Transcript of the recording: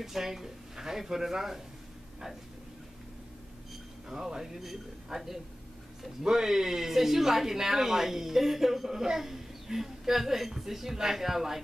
Change it. I ain't put it on. I just I don't like it either. I do. Boy. Since you like it now, I like it. Cause since you like it, I like it.